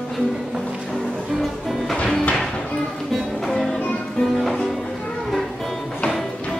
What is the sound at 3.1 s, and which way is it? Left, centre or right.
Music, centre.